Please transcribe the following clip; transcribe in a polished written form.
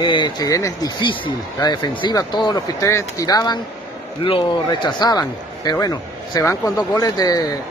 Cheyenne es difícil, la defensiva, todo lo que ustedes tiraban lo rechazaban, pero bueno, se van con dos goles de